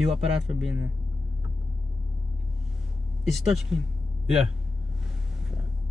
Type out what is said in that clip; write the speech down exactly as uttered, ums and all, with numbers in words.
Nieuw apparaat verbinden. Is het touchscreen? Ja.